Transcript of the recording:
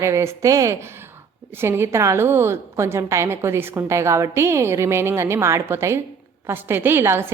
వేస్తే శనగిత్తనాలు కొంచెం టైం ఎక్కువ తీసుకుంటాయి కాబట్టి రిమైనింగ్ అన్నీ మాడిపోతాయి. ఫస్ట్ అయితే ఇలాగ.